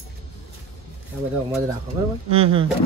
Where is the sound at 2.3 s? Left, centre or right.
Centre.